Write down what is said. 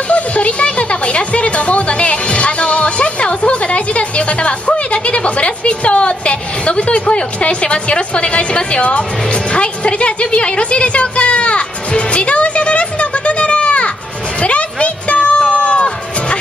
ポーズ取りたい方もいらっしゃると思うので、シャッターを押す方が大事だっていう方は声だけでもグラスピットってのぶとい声を期待してます。よろしくお願いしますよ。はい、それじゃあ準備はよろしいでしょうか。自動車ガラスのことならグラスピット。